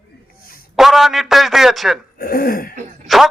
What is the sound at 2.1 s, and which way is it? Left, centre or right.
Speech, left.